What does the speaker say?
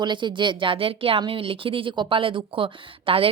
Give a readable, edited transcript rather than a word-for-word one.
বলেছে যে যাদেরকে আমি লিখে দিয়েছি কপালে দুঃখ, তাদের।